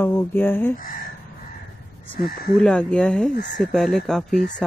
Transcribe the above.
हो गया है, इसमें फूल आ गया है। इससे पहले काफ़ी।